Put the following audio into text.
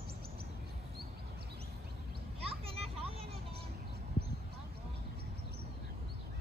I'll finish. I'll get it in.